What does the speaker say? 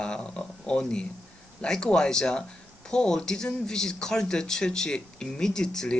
Only. Likewise, Paul didn't visit Corinth church immediately.